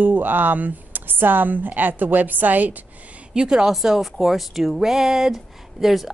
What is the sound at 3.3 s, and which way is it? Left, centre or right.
Speech, centre.